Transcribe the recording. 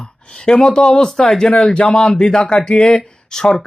এমতো অবস্থায় জেনারেল জামান দ্বিধা কাটিয়ে সরকার।